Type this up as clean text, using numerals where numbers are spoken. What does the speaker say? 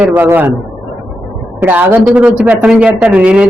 భగవాన్. ఇక్కడ ఆగంతుకుడు వచ్చి పెత్తనం చేస్తాడు, నేనే.